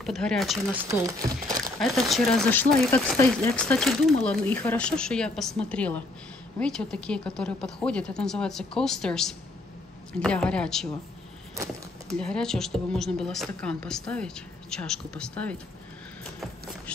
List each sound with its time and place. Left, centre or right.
0.0 s speech: centre
0.8 s speech: centre
1.6 s speech: centre
12.2 s speech: centre
16.3 s vehicle: centre